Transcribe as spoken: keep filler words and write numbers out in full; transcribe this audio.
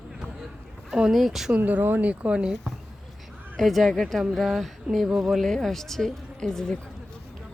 অনেক সুন্দর, অনেক অনেক। এই জায়গাটা আমরা নেব বলে আসছি। এই যে দেখুন।